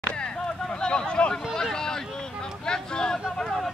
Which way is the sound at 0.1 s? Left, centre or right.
Left.